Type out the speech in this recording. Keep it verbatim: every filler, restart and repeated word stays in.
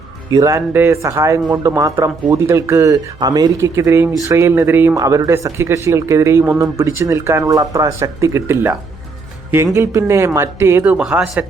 ഇറാന്റെ സഹായം കൊണ്ട് മാത്രം ഹൂതികൾക്ക് അമേരിക്കയ്ക്കെതിരെയും ഇസ്രയേലിനെതിരെയും അവരുടെ സഖ്യകക്ഷികൾക്കെതിരെയും ഒന്നും പിടിച്ചു നിൽക്കാനുള്ള അത്ര ശക്തി കിട്ടില്ല. എങ്കിൽ പിന്നെ മറ്റേത് മഹാശക്തി?